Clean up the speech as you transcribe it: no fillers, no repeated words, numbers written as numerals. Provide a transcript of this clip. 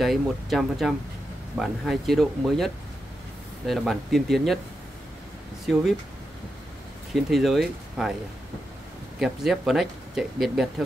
Cháy 100%, bản hai chế độ mới nhất. Đây là bản tiên tiến nhất, siêu VIP, khiến thế giới phải kẹp dép vào nách chạy biệt biệt theo.